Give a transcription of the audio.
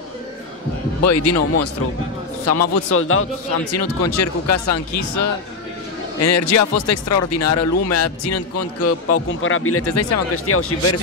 Băi, din nou, monstru. Am avut sold out, am ținut concert cu casa închisă, energia a fost extraordinară, lumea, ținând cont că au cumpărat bilete, îți dai seama că știau și versurile.